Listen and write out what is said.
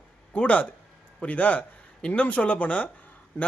கூடாது. புரியுதா? இன்னும் சொல்ல போனால்